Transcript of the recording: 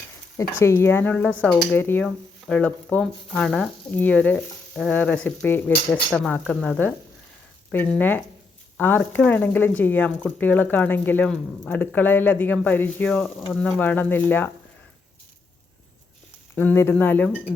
ചെയ്യാനുള്ള സൗകര്യവും എളുപ്പവും ആണ് ഈ ഒരു റെസിപ്പി വ്യത്യസ്തമാക്കുന്നത്. പിന്നെ ആർക്ക് വേണമെങ്കിലും ചെയ്യാം. കുട്ടികൾക്കാണെങ്കിലും അടുക്കളയിലധികം പരിചയം ഒന്നും വേണമെന്നില്ല. എന്നിരുന്നാലും.